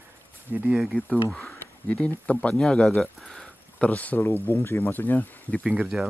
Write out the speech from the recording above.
Jadi ya gitu. Jadi ini tempatnya agak-agak terselubung sih, maksudnya di pinggir jalan.